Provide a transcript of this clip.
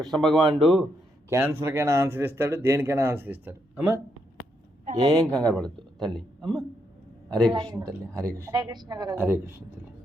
కృష్ణ భగవానుడు క్యాన్సర్కైనా ఆన్సర్ ఇస్తాడు, దేనికైనా ఆన్సర్ ఇస్తాడు. అమ్మా ఏం కంగారు పడద్దు తల్లి. అమ్మ హరే కృష్ణ తల్లి, హరే కృష్ణ, హరే కృష్ణ గురుగారు. హరే కృష్ణ తల్లి.